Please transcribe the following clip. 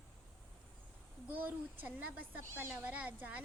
Goru ಚನ್ನಬಸಪ್ಪನವರ.